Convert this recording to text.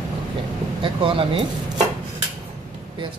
ওকে, এখন আমি পেঁয়াজ।